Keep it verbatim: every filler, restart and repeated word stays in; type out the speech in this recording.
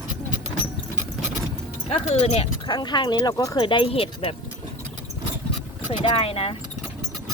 ก็คือเนี่ยข้างๆนี้เราก็เคยได้เห็ดแบบ เคยได้นะ